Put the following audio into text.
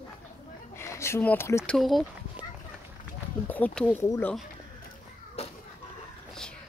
Je vous montre le taureau. Le gros taureau là.